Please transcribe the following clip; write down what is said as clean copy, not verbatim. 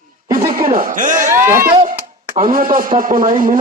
কি ঠিক কিনা? আমিও তো থাকবো না। এই।